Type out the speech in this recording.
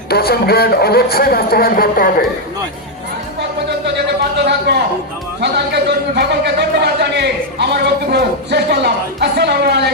দশম গ্রেড অবশ্যই বাস্তবায়ন করতে হবে। পর্যন্ত যেতে বাধ্য থাকবো। সকলকে ধন্যবাদ জানিয়ে আমার বক্তব্য শেষ করলাম। আসসালামু আলাইকুম।